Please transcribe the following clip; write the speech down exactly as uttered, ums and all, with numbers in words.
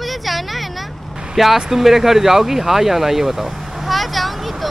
मुझे जाना है ना। क्या आज तुम मेरे घर जाओगी, हाँ या ना ये बताओ? हाँ जाऊंगी तो।